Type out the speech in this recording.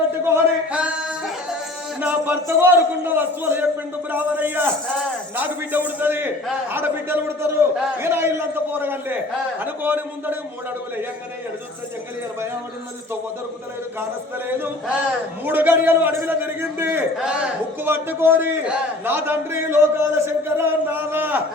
పెట్టుకోని నా భర్త కోరుకున్న వస్తువులు చెప్పిండు బ్రాహ్మణయ్య. నాకు బిడ్డ పుడుతుంది, ఆడబిడ్డలు పుడతారు, నా ఇల్లంతా పోరగల్లే అనుకోని ముందడు 3 అడుగులు ఎయ్యంగానే ఎడుదూస్తే జంగలి 80 ఉన్నది, తొవ్వ దొరుకుతలేదు, కానస్తలేదు. 3 గడియలు అడవిలో తిరిగింది. ముక్కు పట్టుకొని నా తండ్రి లోకాల శంకర నానా.